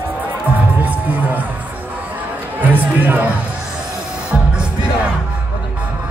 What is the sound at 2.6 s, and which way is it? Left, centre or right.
Music, right.